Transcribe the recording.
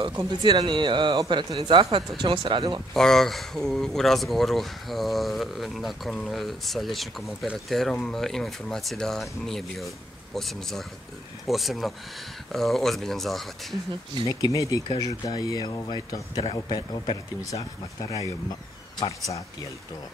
Komplicirani operativni zahvat, o čemu se radilo? Pa u razgovoru nakon sa liječnikom operaterom ima informacije da nije bio posebno ozbiljan zahvat. Neki mediji kažu da je operativni zahvat trajao par sati, je li to?